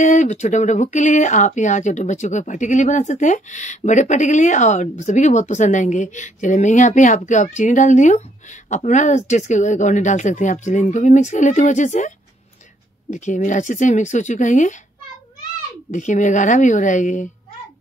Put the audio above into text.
छोटे मोटे भूख के लिए आप यहाँ छोटे बच्चों को पार्टी के लिए बना सकते हैं, बड़े पार्टी के लिए, और सभी को बहुत पसंद आएंगे। चलिए मैं यहाँ पे आपके आप चीनी डाल दी हूँ, आप अपना टेस्ट के अकॉर्डिंग डाल सकते हैं आप। चलिए इनको भी मिक्स कर लेती हूँ अच्छे से। देखिए मेरा अच्छे से मिक्स हो चुका है ये। देखिए मेरा गाढ़ा भी हो रहा है ये।